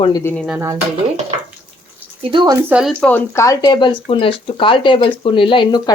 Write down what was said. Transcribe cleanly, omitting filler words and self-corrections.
ಕೊಂಡಿದ್ದೀನಿ ನಾನು ಆಲ್ರೆಡಿ. ಇದು ಒಂದು ಸ್ವಲ್ಪ ಒಂದು ಕಾಲು ಟೇಬಲ್ ಸ್ಪೂನ್ ಅಷ್ಟು, ಕಾಲು ಟೇಬಲ್ ಸ್ಪೂನ್ ಇಲ್ಲ, ಇನ್ನೂ.